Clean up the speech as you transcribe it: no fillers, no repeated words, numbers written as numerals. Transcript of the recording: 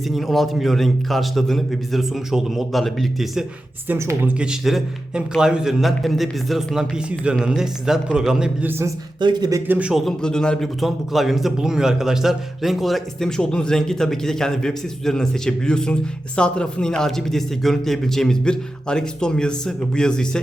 Yine 16 milyon renk karşıladığını ve bizlere sunmuş olduğu modlarla birlikte ise istemiş olduğunuz geçişleri hem klavye üzerinden hem de bizlere sunulan PC üzerinden de sizler programlayabilirsiniz. Tabii ki de beklemiş olduğum burada döner bir buton bu klavyemizde bulunmuyor arkadaşlar. Renk olarak istemiş olduğunuz rengi tabii ki de kendi web sitesi üzerinden seçebiliyorsunuz. Sağ tarafında yine RGB desteği görüntüleyebileceğimiz bir RX Tom yazısı ve bu yazı ise